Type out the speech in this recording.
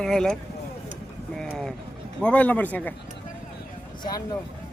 राहिला. Mobile number सांगा. 96.